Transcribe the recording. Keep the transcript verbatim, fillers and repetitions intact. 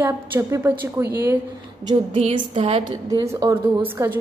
आप जब भी बच्चे को ये जो this, that, this और दोज का जो।